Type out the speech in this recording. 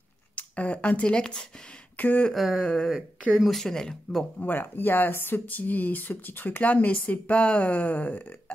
intellect que émotionnel. Bon, voilà, il y a ce petit truc-là, mais c'est pas